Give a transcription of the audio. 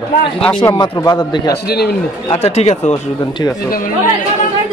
আসলাম মাত্র বাজার দেখে। আচ্ছা ঠিক আছে, অসুবিধা নেই, ঠিক আছে।